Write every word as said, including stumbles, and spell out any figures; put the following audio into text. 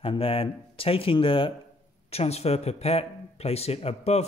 And then taking the transfer pipette, place it above